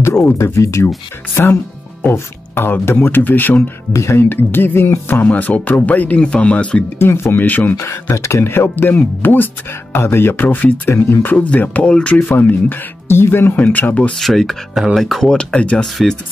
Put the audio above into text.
Through the video some of the motivation behind giving farmers or providing farmers with information that can help them boost their profits and improve their poultry farming even when trouble strike, like what I just faced.